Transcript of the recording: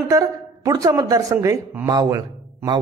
नंतर पुढचा मतदारसंघ आहे मावळ.